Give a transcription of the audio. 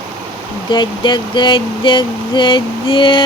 গদ গদ গদ।